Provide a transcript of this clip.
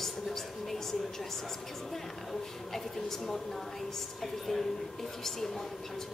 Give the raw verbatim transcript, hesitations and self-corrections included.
The most amazing dresses, because now everything's modernised, everything, if you see a modern pantomime.